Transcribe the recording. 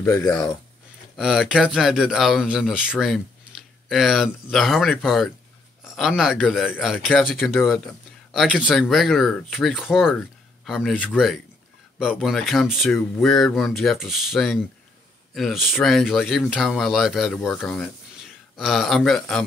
Big Al. Kathy and I did Islands in the Stream, and the harmony part, I'm not good at. Kathy can do it. I can sing regular three-chord harmonies great, but when it comes to weird ones, you have to sing in a strange, like even Time of My Life, I had to work on it. I'm